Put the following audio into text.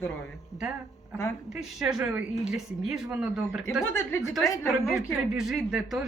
Здорові. Да. А Так. ти ще ж і для сім'ї ж воно добре. І буде для дітей, Хтось для внуків. прибіжить, де теж.